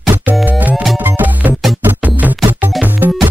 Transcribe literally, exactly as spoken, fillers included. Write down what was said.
(no speech)